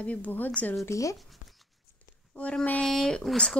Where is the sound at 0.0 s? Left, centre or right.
Centre.